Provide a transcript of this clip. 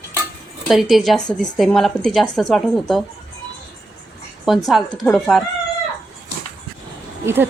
तरी ते जास्त दिसतंय. मला पण ते जास्तच वाटत होतं, पण चालतं थोडंफार. इथं.